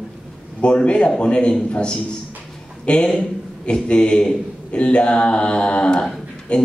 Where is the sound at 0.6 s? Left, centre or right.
Left.